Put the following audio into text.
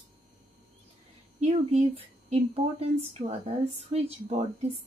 You give importance to others, which brought this.